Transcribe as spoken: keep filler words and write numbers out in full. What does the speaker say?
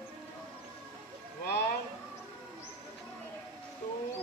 One, two.